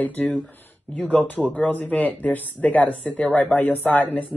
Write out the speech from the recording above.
They do. You go to a girls' event, they got to sit there right by your side, and it's